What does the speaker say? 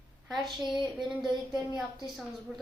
Her şeyi benim dediklerimi yaptıysanız burada.